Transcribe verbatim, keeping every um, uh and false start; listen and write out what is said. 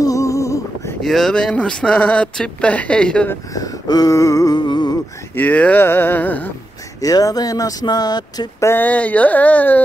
Jeg vender snart tilbage. Uh, yeah. Jeg vender snart tilbage.